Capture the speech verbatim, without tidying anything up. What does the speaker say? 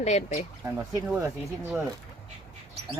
เล่นไป อันบอก silver สี silver.